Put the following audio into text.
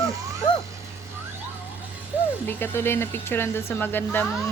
Hindi ka tuloy na picturean doon sa maganda mong.